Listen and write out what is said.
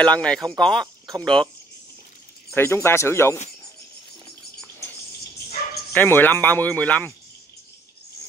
Lần này không có, không được thì chúng ta sử dụng cái 15 30 15.